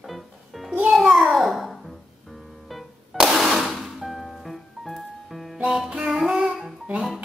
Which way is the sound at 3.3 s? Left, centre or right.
Centre.